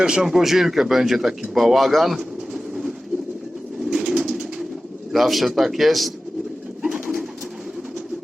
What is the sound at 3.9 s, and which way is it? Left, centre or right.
Bird, centre.